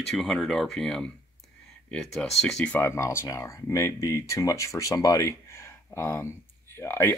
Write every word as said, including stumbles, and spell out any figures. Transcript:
two hundred R P M at uh, sixty-five miles an hour. It may be too much for somebody. Um, I,